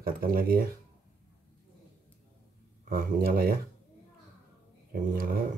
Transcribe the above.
Dekatkan lagi ya. Nah, menyala ya. Oke, menyala.